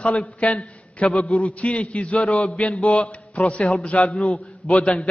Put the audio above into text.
خەڵک بکەن کە بە گوڕوتینێکی زۆرەوە بێن بۆ پرۆسەی هەڵبژاردن و بۆ دەنگدان.